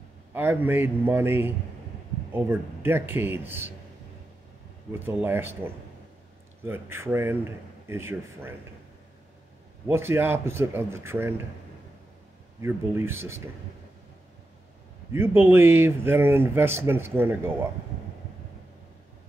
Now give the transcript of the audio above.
I've made money over decades with the last one. The trend is your friend. What's the opposite of the trend? Your belief system. You believe that an investment is going to go up.